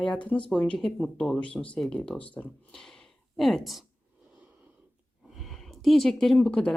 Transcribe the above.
Hayatınız boyunca hep mutlu olursunuz sevgili dostlarım. Evet. Diyeceklerim bu kadar.